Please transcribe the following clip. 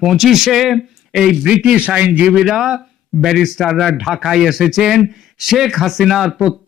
25-এ এই ব্রিটিশ আইনজীবীরা, ব্যারিস্টাররা ঢাকায় এসেছেন। শেখ হাসিনার।